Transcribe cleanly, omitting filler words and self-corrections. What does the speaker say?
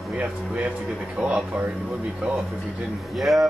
We have to get the co-op part. It would be co-op if we didn't. Yeah.